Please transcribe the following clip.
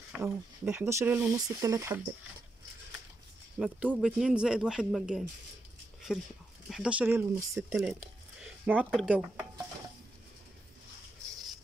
اهو ب11 ريال ونص التلات حبات، مكتوب 2 زائد 1 مجاني free، ب11 ريال ونص التلاتة، معطر جو.